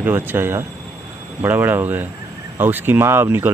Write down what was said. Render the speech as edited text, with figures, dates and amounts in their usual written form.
के बच्चा है यार, बड़ा बड़ा हो गया है। और उसकी माँ अब निकल।